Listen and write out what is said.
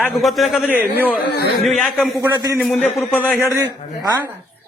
ಯಾಕೆ ಗೊತ್ತಾಕದ್ರಿ? ನೀವು ಯಾಕೆ ಕಮ್ಮಿ ಕುಕ್ಕೊಳತ್ತೀರಿ? ನಿಮ್ ಮುಂದೆ ಪ್ರೂಫ್ ಅದ, ಹೇಳ್ರಿ. ಹಾ.